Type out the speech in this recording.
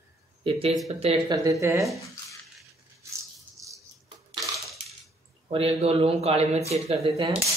ये तेज पत्ते ऐड कर देते हैं और 1-2 लौंग काली मिर्च ऐड कर देते हैं।